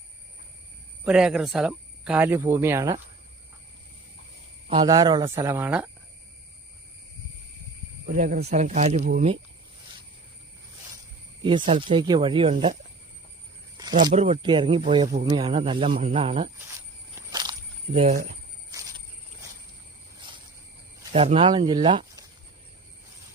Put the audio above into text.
ഒരേക്കർ സ്ഥലം കാലിഭൂമിയാണ്, ആധാരമുള്ള സ്ഥലമാണ്. ഒരേക്കർ സ്ഥലം കാലിഭൂമി. ഈ സ്ഥലത്തേക്ക് വഴിയുണ്ട്. റബ്ബർ വെട്ടി ഇറങ്ങിപ്പോയ ഭൂമിയാണ്, നല്ല മണ്ണാണ്. ഇത് എറണാകുളം ജില്ല.